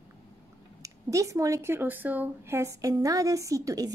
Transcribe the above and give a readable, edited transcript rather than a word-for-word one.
This molecule also has another C2H0.